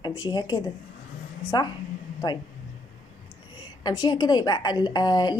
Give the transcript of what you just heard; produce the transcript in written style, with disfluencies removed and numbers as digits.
امشيها كده، صح؟ طيب امشيها كده يبقى.